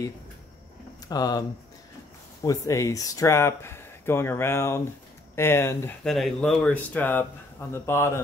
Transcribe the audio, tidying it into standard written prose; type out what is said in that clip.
With a strap going around and then a lower strap on the bottom.